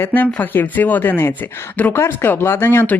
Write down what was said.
Фахівців одиниці. Друкарське обладнання тоді.